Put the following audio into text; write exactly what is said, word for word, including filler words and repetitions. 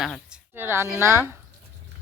হচ্ছে রান্না।